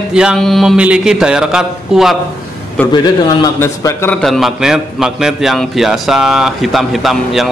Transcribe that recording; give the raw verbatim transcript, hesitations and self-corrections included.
Yang memiliki daya rekat kuat, berbeda dengan magnet speaker dan magnet magnet yang biasa hitam-hitam yang